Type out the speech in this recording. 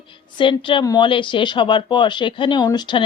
Centrum মলে শেষ হবার পর সেখানে অনুষ্ঠানের।